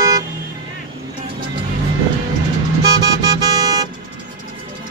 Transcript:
(no speech)